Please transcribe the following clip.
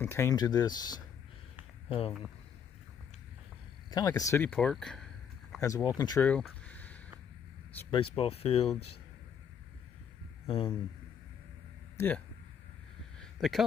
And came to this kind of like a city park, has a walking trail, baseball fields. Yeah, they call